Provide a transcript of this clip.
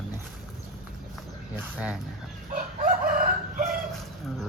เฮียแป้งนะครับ